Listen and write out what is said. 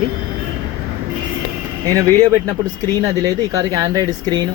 నేను వీడియో పెట్టినప్పుడు స్క్రీన్ అది లేదు. ఈ కారుకి ఆండ్రాయిడ్ స్క్రీన్.